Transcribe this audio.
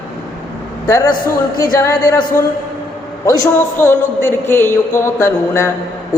তার রাসূলকে জানায় দে রাসূল, ওই সমস্ত লোকদেরকে ইউকাতালুনা।